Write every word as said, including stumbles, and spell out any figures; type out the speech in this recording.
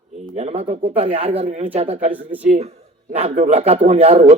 ಈ ಹೆಣ್ಮಕ್ಳು ಕೂತಾರ, ಯಾರಿಗಾರ ನೀನು ಚಾಟ ಕಳಿಸಿ ಕಳಿಸಿ ನಾಲ್ಕು ದುಡ್ಡು ರೊಕ್ಕ ತಗೊಂಡ್ ಯಾರು.